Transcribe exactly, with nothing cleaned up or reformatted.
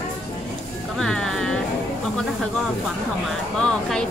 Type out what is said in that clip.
咁啊，我覺得佢嗰個粉同埋嗰個雞。